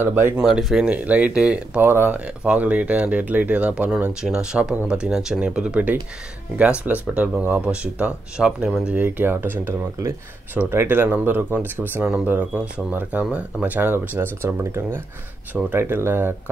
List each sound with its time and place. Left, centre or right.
0.0 s speech: right
0.4 s speech: centre
0.8 s speech: right
1.8 s speech: right
2.1 s speech: centre
4.1 s speech: centre
13.7 s speech: right
15.5 s speech: right
15.8 s speech: right